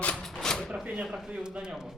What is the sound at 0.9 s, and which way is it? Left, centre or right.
Speech, centre.